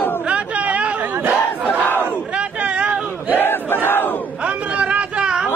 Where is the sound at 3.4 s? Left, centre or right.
Left.